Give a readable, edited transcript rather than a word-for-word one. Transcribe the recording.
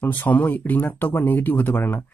কারণ সময় ঋণাত্মক বা নেগেটিভ হতে পারে না।